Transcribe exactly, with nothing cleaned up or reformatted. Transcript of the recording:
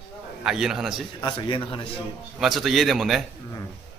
あ、家の話。あ、そう、家の話。まあちょっと家でもね。うん。